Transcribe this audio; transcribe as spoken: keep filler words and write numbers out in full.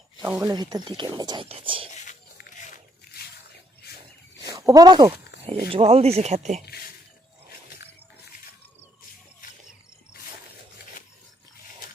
জঙ্গলের ভিতর দিকে এমনি যাইতেছি। ও বাবা গো, এই যে জল দিছে খেতে।